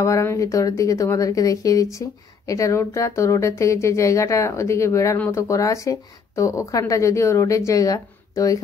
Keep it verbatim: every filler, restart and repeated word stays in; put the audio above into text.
আবার আমি ভিতরের দিকে তোমাদেরকে দেখিয়ে দিচ্ছি। এটা রোডটা, তো রোডের থেকে যে জায়গাটা ওদিকে বেড়ার মতো করা আছে, তো ওখানটা যদিও রোডের জায়গা, তো।